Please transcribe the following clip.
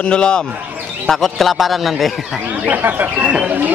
Dulu, Om. Takut kelaparan nanti.